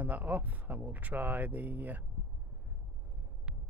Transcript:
Turn that off and we'll try the.